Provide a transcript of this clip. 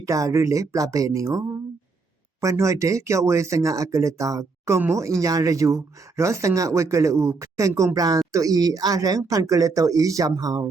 Ta ru le pla be ni o. Pwan hoi te kyo we sanga akele ta ko mo inya re yu ro sanga we kele u kheng kung pran to i a reng phan kele to i yam hao.